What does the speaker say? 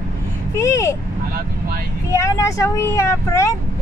في أنا سوي friend.